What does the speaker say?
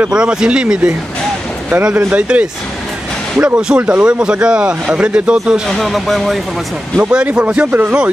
El programa Sin Límite, Canal 33. Una consulta, lo vemos acá al frente de Tottus. Nosotros no podemos dar información. No puede dar información, pero no,